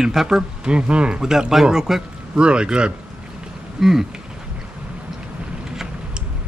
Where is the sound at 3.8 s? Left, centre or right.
Centre.